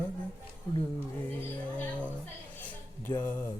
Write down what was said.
ಕೊಡುವೆಯ ಜಾಗ.